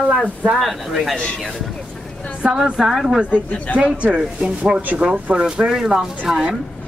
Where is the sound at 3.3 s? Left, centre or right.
Left.